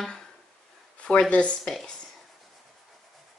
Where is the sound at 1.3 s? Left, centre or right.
Left.